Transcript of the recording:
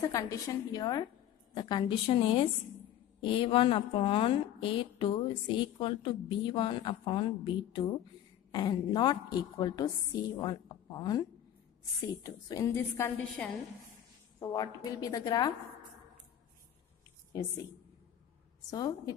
The condition here, the condition is a1 upon a2 is equal to b1 upon b2 and not equal to c1 upon c2. So in this condition, so what will be the graph? You see, so it